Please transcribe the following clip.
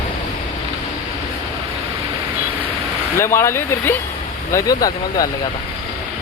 लय माळाली होती रे ती, लय दिवस झाले मला धुवायला लगे आता.